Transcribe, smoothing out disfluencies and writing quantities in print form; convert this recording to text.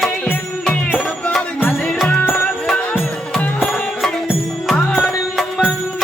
எங்கே? அது ராசா ஆடும்.